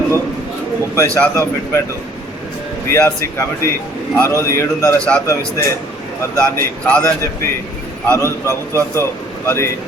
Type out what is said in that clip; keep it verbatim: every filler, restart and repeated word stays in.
ముప్పై శాతం fitment PRC committee ఆ రోజు ఏడున్నర శాతం ఇస్తే మరి దాన్ని కాదని చెప్పి ఆ రోజు ప్రభుత్వంతో మరి.